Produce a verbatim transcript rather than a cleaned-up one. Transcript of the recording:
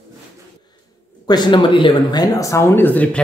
Question number eleven, when a sound is reflected.